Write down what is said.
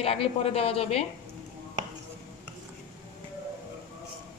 লাগলে পরে দেওয়া যাবে।